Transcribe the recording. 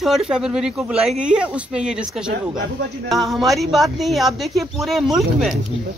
3 फरवरी को बुलाई गई है, उसमें ये डिस्कशन होगा। हमारी बात नहीं है, आप देखिए पूरे मुल्क में।